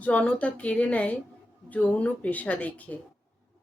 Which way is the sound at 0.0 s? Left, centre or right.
Left.